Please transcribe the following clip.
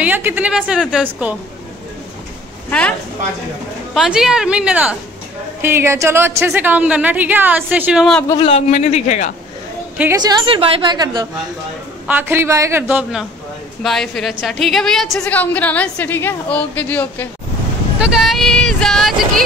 भैया कितने पैसे देते हो उसको? हैं? 5000 महीने का। ठीक है, चलो अच्छे से काम करना, ठीक है। आज से शिवम आपको व्लॉग में नहीं दिखेगा, ठीक है शिवम? फिर बाय बाय कर दो, आखिरी बाय कर दो अपना, बाय फिर। अच्छा ठीक है भैया, अच्छे से काम कराना इससे, ठीक है। ओके जी, ओके। तो गाइस आज की